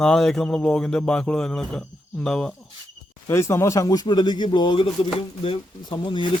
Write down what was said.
നാളെയായിരിക്കും നമ്മുടെ ബ്ലോഗിന്റെ ബാക്കിയുള്ള കാര്യങ്ങളൊക്കെ ഉണ്ടാവുക. ഗൈസ്, നമ്മളെ ശങ്കുഷ് പിടലിക്ക് ബ്ലോഗിലെത്തിപ്പിക്കും. സംഭവം നീല.